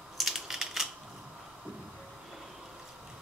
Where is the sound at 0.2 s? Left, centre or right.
Centre.